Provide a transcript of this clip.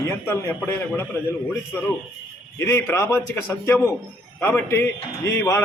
నియంతలను ఎప్పుడైనా కూడా ప్రజలు ఓడిస్తారు. ఇది ప్రాపంచిక సత్యము. కాబట్టి ఈ వాళ్ళ.